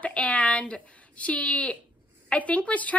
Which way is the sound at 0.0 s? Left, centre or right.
Left.